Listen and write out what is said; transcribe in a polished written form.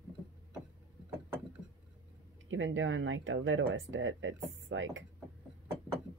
Even doing like the littlest bit, it's like